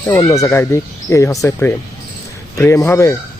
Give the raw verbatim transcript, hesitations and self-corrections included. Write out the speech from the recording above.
অন্য জায়গায় দিক। এই হচ্ছে প্রেম। প্রেম হবে।